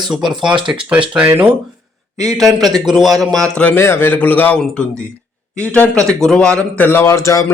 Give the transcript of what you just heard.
Super fast express train. ఈ train ప్రతి గురువారం మాత్రమే అవైలబుల్గా ఉంటుంది. ఈ ట్రైన్ ప్రతి గురువారం తెల్లవారుజామున.